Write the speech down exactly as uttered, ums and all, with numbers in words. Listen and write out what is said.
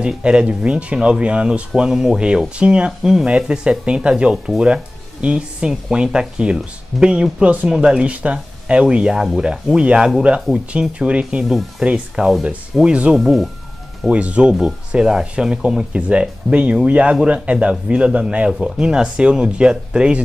Era de vinte e nove anos quando morreu. Tinha um metro e setenta de altura e cinquenta quilos. Bem, o próximo da lista é o Yagura. O Yagura, o Jinchuriki do Três Caudas. O Isobu, o Isobo, sei lá, chame como quiser. Bem, o Yagura é da Vila da Névoa e nasceu no dia três